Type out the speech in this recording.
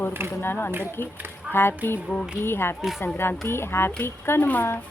కోరుకుంటున్నాను. అందరికీ happy Bhogi, happy Sankranti, happy Kanuma.